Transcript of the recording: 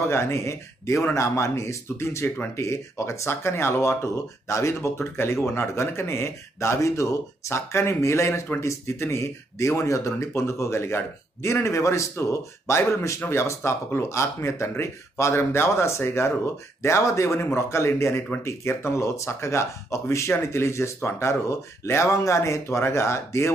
లేవగానే దేవుని నామాన్ని స్తుతించేటువంటి ఒక చక్కని అలవాటు దావీదు భక్తుడు కలిగి ఉన్నాడు. కనుకనే దావీదు చక్కని మేలైనటువంటి స్థితిని దేవుని యొద్ద నుండి పొందుకోగలిగాడు. దీనిని వివరిస్తూ బైబిల్ మిషన్ వ్యవస్థాపకులు ఆత్మీయ తండ్రి ఫాదర్ ఎం దేవదాసయ్య గారు దేవదేవుని మ్రొక్కలేండి అనేటువంటి కీర్తనలో చక్కగా ఒక విషయాన్ని తెలియజేస్తూ అంటారు. లేవంగానే త్వరగా దేవుని